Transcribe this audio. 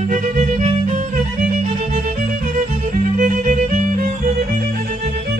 (no speech)